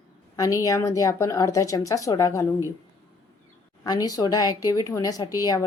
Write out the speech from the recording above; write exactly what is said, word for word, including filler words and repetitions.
आणि यामध्ये आपण अर्धा चमचा सोडा घालून घेऊ आणि सोडा ॲक्टिवेट होण्यासाठी यावर.